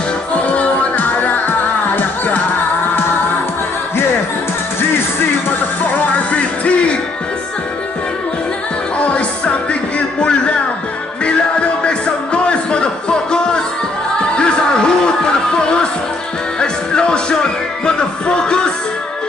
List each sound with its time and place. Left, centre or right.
0.4 s music: left
6.3 s music: left
8.9 s music: left
11.8 s music: left
16.5 s music: centre